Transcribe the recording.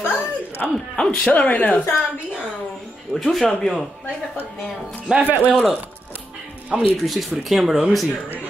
I'm chilling right now. What you trying to be on? What you trying to be on? Lay the fuck down. Matter of fact, wait, hold up. I'm going to need 360 for the camera though. Let me see.